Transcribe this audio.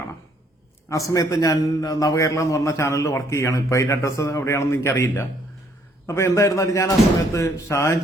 ആ സമയത്ത് ഞാൻ നവകേരള എന്ന് പറഞ്ഞ ചാനലിൽ വർക്ക് ചെയ്യുകയാണ്. ഇപ്പോൾ അതിന്റെ അഡ്രസ്സ് എവിടെയാണെന്ന് എനിക്കറിയില്ല. അപ്പോൾ എന്തായിരുന്നാലും ഞാൻ ആ സമയത്ത്.